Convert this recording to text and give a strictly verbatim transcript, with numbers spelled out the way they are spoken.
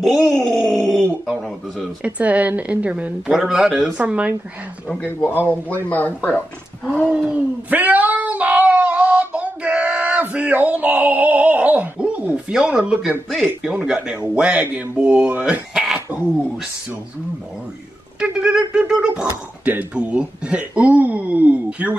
Ooh! I don't know what this is. It's an Enderman. Whatever that is. From Minecraft. Okay, well, I don't play Minecraft. Fiona! Don't get Fiona! Ooh, Fiona looking thick. Fiona got that wagon, boy. Ooh, Silver Mario. Deadpool. Ooh, here we